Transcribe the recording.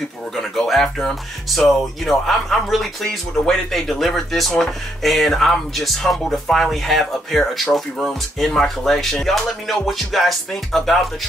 People were going to go after them. So, you know, I'm really pleased with the way that they delivered this one, and I'm just humbled to finally have a pair of Trophy Rooms in my collection. Y'all let me know what you guys think about the